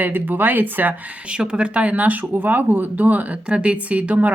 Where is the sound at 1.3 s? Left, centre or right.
Right.